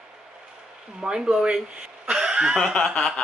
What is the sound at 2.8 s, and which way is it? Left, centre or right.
Speech, centre.